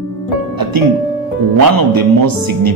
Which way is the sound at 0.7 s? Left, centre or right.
Right.